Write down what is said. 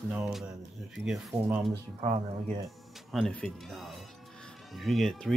Know that if you get four numbers, you probably only get $150. If you get three